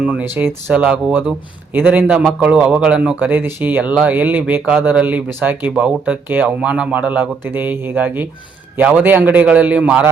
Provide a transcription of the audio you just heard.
ನಿಷೇಧಿಸಲಾಗುವುದು. ಇದರಿಂದ ಮಕ್ಕಳು ಅವುಗಳನ್ನು ಖರೀದಿಸಿ ಎಲ್ಲಿ ಬೇಕಾದರಲ್ಲಿ ಬಿಸಾಕಿ ಬಾವುಟಕ್ಕೆ ಅವಮಾನ ಮಾಡಲಾಗುತ್ತಿದೆ. ಹೀಗಾಗಿ ಯಾವುದೇ ಅಂಗಡಿಗಳಲ್ಲಿ ಮಾರಾಟ.